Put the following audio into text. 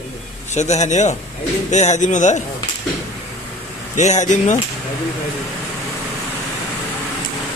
सेतो खाने हो? त्यही खाइदिनु त है, यही खाइदिनु न।